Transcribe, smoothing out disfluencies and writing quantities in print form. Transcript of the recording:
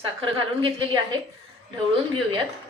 साखर घालून घेतलेली आहे, ढवळून घेऊयात.